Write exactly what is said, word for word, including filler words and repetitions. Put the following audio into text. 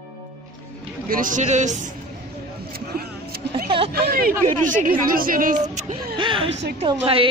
Görüşürüz. Görüşürüz. Görüşürüz. Hoşçakalın. Hayır.